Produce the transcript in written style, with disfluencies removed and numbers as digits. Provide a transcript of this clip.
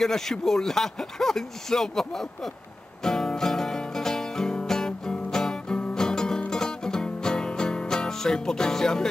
Una cipolla, insomma. Se potessi avere.